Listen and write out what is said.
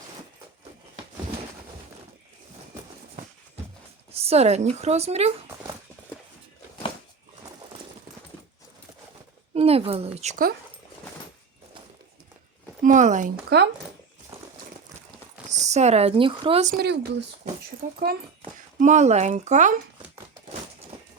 Середніх розмірів. Невеличка. Маленька. Середніх розмірів, блискуча така. Маленька.